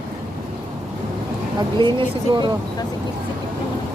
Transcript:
Naglinis siguro. Kasikip-sikip.